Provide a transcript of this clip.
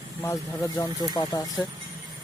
মাছ ধরার যন্ত্র পাতা আছে।